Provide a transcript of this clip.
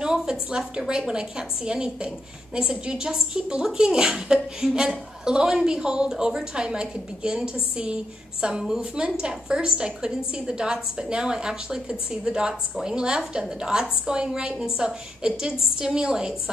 Know if it's left or right when I can't see anything? And they said, you just keep looking at it. And lo and behold, over time I could begin to see some movement. At first I couldn't see the dots, but now I actually could see the dots going left and the dots going right. And so it did stimulate some.